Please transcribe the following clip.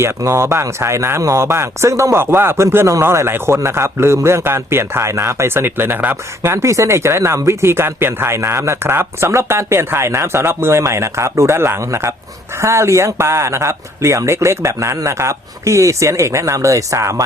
ยบงอบ้างชายน้ำงอบ้าง ซึ่งต้องบอกว่าเพื่อนๆน้องๆหลายๆคนนะครับลืมเรื่องการเปลี่ยนถ่ายน้ำไปสนิทเลยนะครับงั้นพี่เซนเอกจะแนะนำวิธีการเปลี่ยนถ่ายน้ำนะครับสำหรับการเปลี่ยนถ่ายน้ำสำหรับมือใหม่ๆนะครับดูด้านหลังนะครับถ้าเลี้ยงปลานะครับเหลี่ยมเล็ก ๆ แบบนั้นนะครับพี่เซียนเอกแนะนำเลย 3 วัน